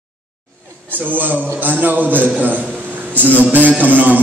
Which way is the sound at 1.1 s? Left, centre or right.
Right.